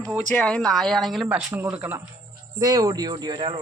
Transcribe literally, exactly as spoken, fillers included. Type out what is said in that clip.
പൂച്ചയാണെങ്കിലും നായാണെങ്കിലും ഭക്ഷണം കൊടുക്കണം. ഇതേ ഓടി ഓടി ഒരാൾ.